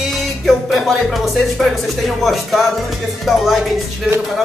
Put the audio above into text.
Que eu preparei pra vocês. Espero que vocês tenham gostado. Não esqueça de dar o like e de se inscrever no canal.